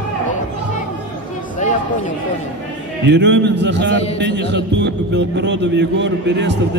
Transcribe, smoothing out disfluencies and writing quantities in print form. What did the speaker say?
Да я понял. Еремин Захар, Бенни Хатуев, Белобородов Егор, Берестов.